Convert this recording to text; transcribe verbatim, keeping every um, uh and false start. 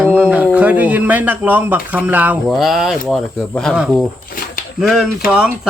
นั่นน่ะเคยได้ยินไหมนักร้องบักคำลาว ว้ายบ่ได้เกิดบ่ทันปู หนึ่งสอง